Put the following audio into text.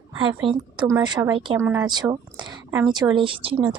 Hi friend, তোমরা সবাই কেমন আছো? আমি চলে এসেছি নতুন।